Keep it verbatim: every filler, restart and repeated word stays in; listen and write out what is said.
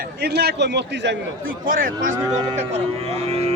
ঈদ না কই মতি যাইম। তুই পরে পাঁচ মিনিট অপেক্ষা কর।